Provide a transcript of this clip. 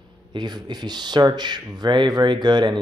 If you search very, very good and